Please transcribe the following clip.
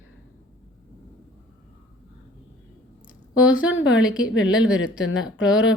ozone പാളിക്ക് വിള്ളൽ വരുത്തുന്ന chloro